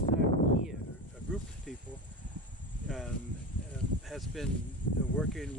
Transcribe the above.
Here. A group of people has been working.